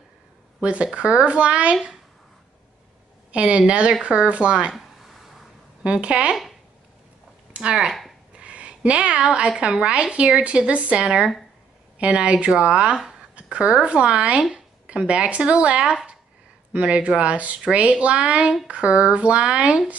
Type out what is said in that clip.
with a curved line and another curved line. Okay? All right. Now I come right here to the center and I draw a curved line, come back to the left. I'm going to draw a straight line, curved line,